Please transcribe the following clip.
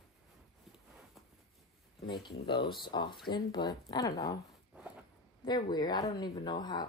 making those often, but I don't know. They're weird. I don't even know how.